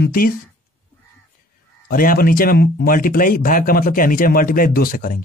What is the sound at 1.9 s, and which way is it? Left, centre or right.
A man's voice, left.